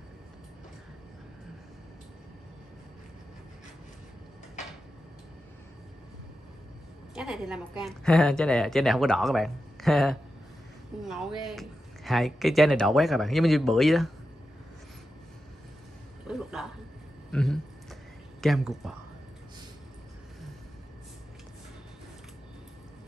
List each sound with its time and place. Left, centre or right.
7.2 s speech: centre
16.3 s a sound: centre
18.4 s speech: centre